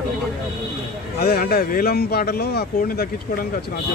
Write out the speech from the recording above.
అదే అంటే వేలం పాటలో ఆ కోడిని దక్కించుకోవడానికి వచ్చిన.